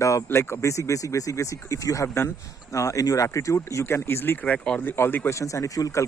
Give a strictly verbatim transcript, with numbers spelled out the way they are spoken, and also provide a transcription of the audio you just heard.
like basic, basic, basic, basic, if you have done uh, in your aptitude, you can easily crack all the, all the questions. And if you will